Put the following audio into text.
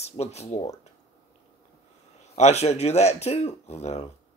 with the Lord. I showed you that too. No.